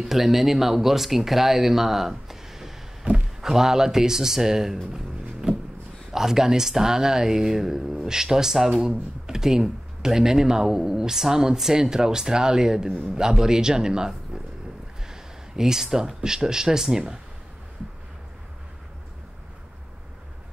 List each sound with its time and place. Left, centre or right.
0.0 s speech: centre
5.4 s a sound: right
6.1 s speech: centre